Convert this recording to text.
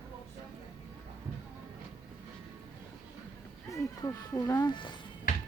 I koszula.